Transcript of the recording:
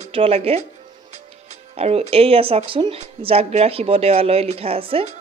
লাগে। আৰু এইয়া চাওকচোন, জাগ্ৰা শিৱ দেৱালয় লিখা আছে।